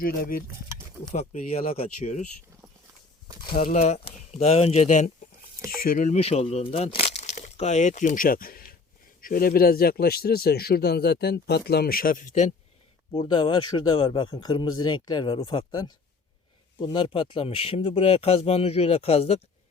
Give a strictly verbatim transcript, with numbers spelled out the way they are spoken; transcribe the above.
Şöyle bir ufak bir yalak açıyoruz. Tarla daha önceden sürülmüş olduğundan gayet yumuşak. Şöyle biraz yaklaştırırsan şuradan zaten patlamış hafiften. Burada var, şurada var. Bakın kırmızı renkler var ufaktan. Bunlar patlamış. Şimdi buraya kazmanın ucuyla kazdık.